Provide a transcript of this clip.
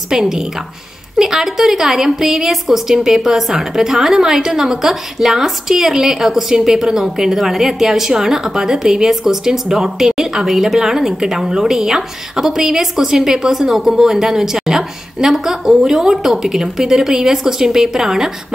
Spend ചെയ്യുക. ഇനി അടുത്തൊരു കാര്യം previous question papers ആണ്. പ്രധാനമായിട്ടും നമുക്ക് ലാസ്റ്റ് ഇയറിലെ ക്വസ്റ്റ്യൻ പേപ്പർ നോക്കേണ്ടത് വളരെ അത്യാവശ്യമാണ്. അപ്പോൾ അത് previousquestions.in available ആണ്, നിങ്ങൾക്ക് ഡൗൺലോഡ് ചെയ്യാം. അപ്പോൾ previous question papers നോക്കുമ്പോൾ എന്താണെന്ന് വെച്ചാൽ നമുക്ക് ഓരോ ടോപ്പിക്കിലും, ഇപ്പോൾ ഇതൊരു previous question paper ആണ്.